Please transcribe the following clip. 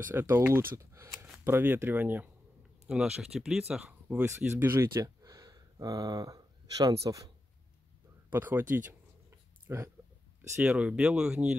Это улучшит проветривание в наших теплицах. Вы избежите шансов подхватить серую, белую гниль.